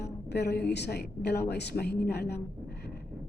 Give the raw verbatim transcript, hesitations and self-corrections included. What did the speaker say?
Pero yung isa, dalawa is mahina lang.